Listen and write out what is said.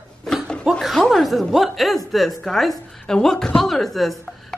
What color is this? What is this, guys? And what color is this?